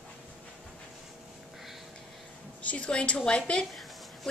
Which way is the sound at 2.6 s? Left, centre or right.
Left.